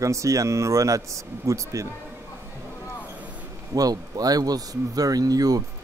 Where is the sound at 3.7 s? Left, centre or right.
Right.